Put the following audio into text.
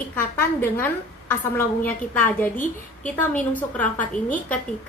Ikatan dengan asam lambungnya kita. Jadi kita minum sukralfat ini ketika